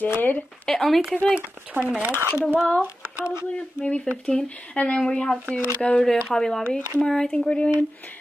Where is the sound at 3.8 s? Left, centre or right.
Left.